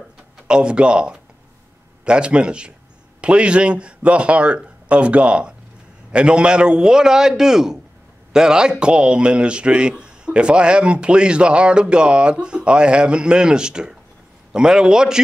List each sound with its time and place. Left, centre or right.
0.5 s a man's voice: centre